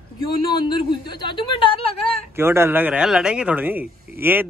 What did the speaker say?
क्यों ना अंदर घुस जाओ चाचू, मुझे डर लग रहा है। क्यों डर लग रहा है? लड़ेंगे थोड़ी नहीं। ये।